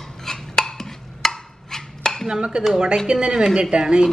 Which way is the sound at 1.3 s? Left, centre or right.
Centre.